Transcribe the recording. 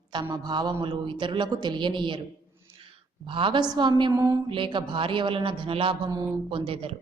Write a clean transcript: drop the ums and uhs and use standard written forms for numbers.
తమ భావములు ఇతరులకు తెలియనీయరు. భాగస్వామ్యము లేక భార్య వలన ధనలాభము పొందెదరు.